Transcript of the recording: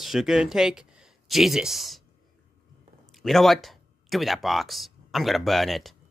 Sugar intake? Jesus! You know what? Give me that box. I'm gonna burn it.